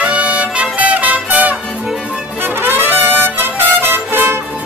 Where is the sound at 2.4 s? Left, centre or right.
Right.